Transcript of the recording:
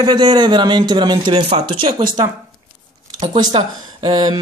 Vedere, è veramente veramente ben fatto. C'è questa